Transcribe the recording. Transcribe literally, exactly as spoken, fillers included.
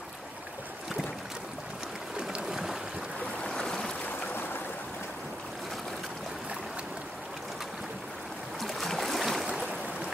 (no speech)